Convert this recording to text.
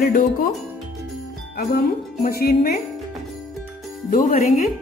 Dough को अब हम मशीन में डो भरेंगे।